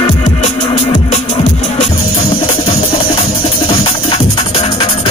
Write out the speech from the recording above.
(no speech)